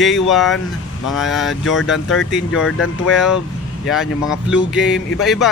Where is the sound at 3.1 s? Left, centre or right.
Centre.